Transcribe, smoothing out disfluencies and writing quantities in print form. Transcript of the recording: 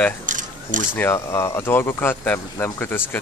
Húzni a dolgokat, nem kötözködtünk.